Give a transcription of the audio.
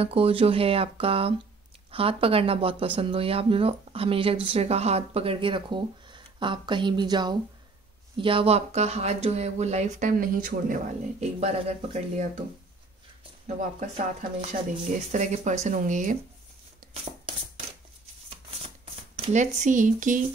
को जो है आपका हाथ पकड़ना बहुत पसंद हो, या आप हमेशा एक दूसरे का हाथ पकड़ के रखो, आप कहीं भी जाओ, या वो आपका हाथ जो है वो लाइफ टाइम नहीं छोड़ने वाले, एक बार अगर पकड़ लिया तो वो आपका साथ हमेशा देंगे। इस तरह के पर्सन होंगे ये। Let's see कि।